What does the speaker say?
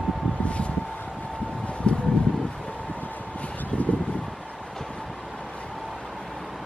(no speech)